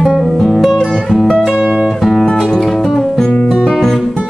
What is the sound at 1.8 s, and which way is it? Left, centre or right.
Music, centre.